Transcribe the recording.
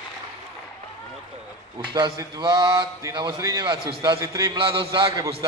U stazi 2 Dinamo Zrinjevac, u stazi 3 Mladost Zagreb, u